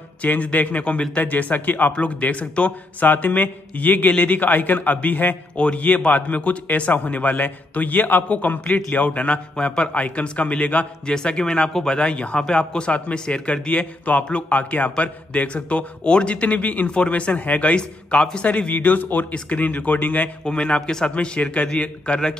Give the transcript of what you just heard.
Change देखने को मिलता है, जैसा कि आप लोग देख सकते हो। साथ ही में ये गैलरी का आइकन अभी है और ये बाद में कुछ ऐसा होने वाला है। तो ये आपको कंप्लीट लेआउट है ना वहाँ पर आइकन्स का मिलेगा, जैसा कि मैंने आपको बताया यहाँ पे आपको साथ में शेयर कर दिए, तो आप लोग आके यहाँ पर देख सकते हो। और जितनी भी इंफॉर्मेशन है गाइस, काफी सारी वीडियोस और स्क्रीन रिकॉर्डिंग है वो मैंने आपके साथ में शेयर कर रखी।